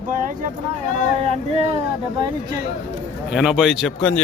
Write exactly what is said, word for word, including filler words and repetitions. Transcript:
డెబ్బై ఐదు చెప్పిన, ఎనభై అంటే డెబ్బై ఐదు ఇచ్చేది. ఎనభై చెప్పుకొని.